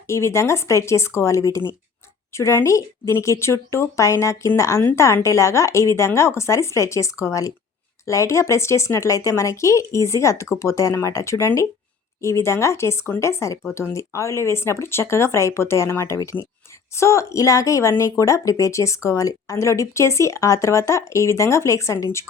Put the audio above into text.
ఈ విధంగా స్ప్రెడ్ చేసుకోవాలి వీటిని. చూడండి, దీనికి చుట్టూ పైన కింద అంతా అంటేలాగా ఈ విధంగా ఒకసారి స్ప్రెడ్ చేసుకోవాలి. లైట్గా ప్రెస్ చేసినట్లయితే మనకి ఈజీగా అతుక్కుపోతాయి అన్నమాట. చూడండి, ఈ విధంగా చేసుకుంటే సరిపోతుంది. ఆయిల్ వేసినప్పుడు చక్కగా ఫ్రై అయిపోతాయి అన్నమాట వీటిని. సో ఇలాగే ఇవన్నీ కూడా ప్రిపేర్ చేసుకోవాలి. అందులో డిప్ చేసి ఆ తర్వాత ఈ విధంగా ఫ్లేక్స్ అంటించుకోవాలి.